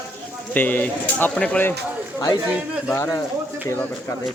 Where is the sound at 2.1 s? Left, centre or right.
Left.